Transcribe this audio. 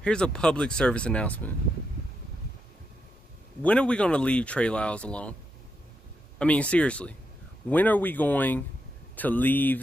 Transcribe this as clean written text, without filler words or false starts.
Here's a public service announcement. When are we going to leave Trey Lyles alone? I mean, seriously, when are we going to leave